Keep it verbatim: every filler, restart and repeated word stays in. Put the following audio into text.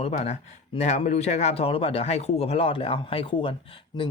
หรือเปล่านะนะครับไม่รู้ใช่คาบทองหรือเปล่าเดี๋ยวให้คู่กับพระรอดเลยเอาให้คู่กันหนึ่ง